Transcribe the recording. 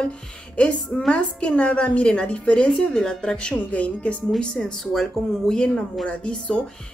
Es más que nada, miren, a diferencia del Attraction Game, que es muy sensual, como muy enamoradizo,